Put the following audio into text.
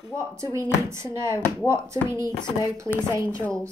What do we need to know? What do we need to know, please, angels?